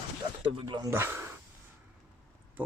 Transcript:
Tak to wygląda.